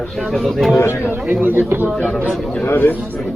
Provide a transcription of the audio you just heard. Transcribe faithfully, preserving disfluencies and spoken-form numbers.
Hadi.